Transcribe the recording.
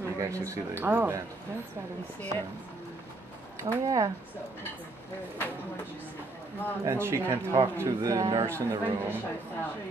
You can actually see the event. That's I didn't see it. Oh, yeah. And she can talk to the nurse in the room.